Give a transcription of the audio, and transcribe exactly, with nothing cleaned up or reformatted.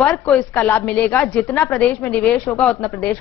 वर्ग को इसका लाभ मिलेगा। जितना प्रदेश में निवेश होगा उतना प्रदेश।